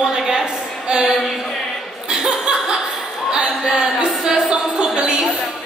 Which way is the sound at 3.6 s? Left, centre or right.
Centre.